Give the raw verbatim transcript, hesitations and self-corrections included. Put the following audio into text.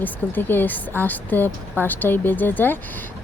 School থেকে আসতে পাঁচটাই বেজে যায়।